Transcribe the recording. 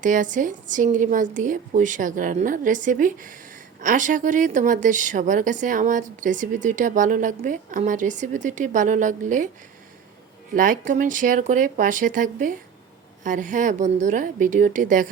আছে চিংড়ি মাছ দিয়ে পুঁই শাক রান্নার রেসিপি। আশা করি তোমাদের সবার কাছে আমার রেসিপি দুইটা ভালো লাগবে। আমার রেসিপি দুটি ভালো লাগলে like, comment, share করে পাশে থাকবে। আর হ্যাঁ বন্ধুরা, ভিডিওটি দেখা।